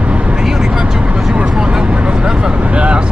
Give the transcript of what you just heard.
And he only clapped you because you were slowing down because of that fella. Yeah, that's